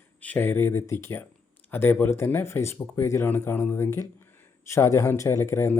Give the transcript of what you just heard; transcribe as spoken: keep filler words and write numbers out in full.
Share ചെയ്തെത്തിക്കുക. അതേപോലെ തന്നെ Facebook പേജിലാണ് കാണുന്നതെങ്കിൽ ഷാജഹാൻ ചേലക്കര എന്ന.